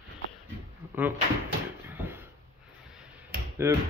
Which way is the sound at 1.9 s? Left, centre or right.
Centre.